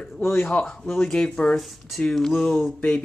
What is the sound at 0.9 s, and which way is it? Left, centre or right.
Speech, centre.